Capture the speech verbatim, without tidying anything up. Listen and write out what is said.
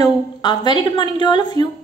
Hello, a very good morning to all of you.